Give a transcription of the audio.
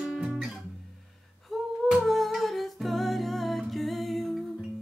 Who would have thought I'd get you?